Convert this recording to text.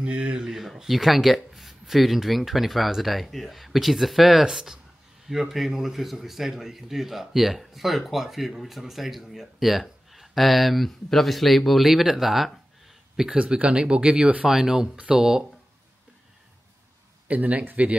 Nearly enough. You can get food and drink 24 hours a day. Yeah. Which is the first European all-inclusive we stayed that you can do that. Yeah. There's probably quite a few, but we just haven't stayed with them yet. Yeah. But obviously we'll leave it at that because we'll give you a final thought in the next video.